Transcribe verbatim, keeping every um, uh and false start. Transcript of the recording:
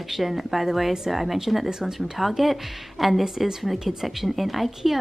By the way, so I mentioned that this one's from Target and this is from the kids section in IKEA.